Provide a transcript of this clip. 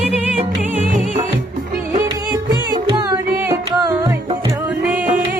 পিরিতি করে কয়জনে।